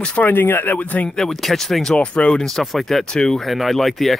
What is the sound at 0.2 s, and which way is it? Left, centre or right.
Speech, left.